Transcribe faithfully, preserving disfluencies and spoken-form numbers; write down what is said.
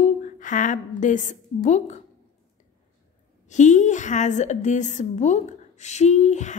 Have this book. He has this book. She.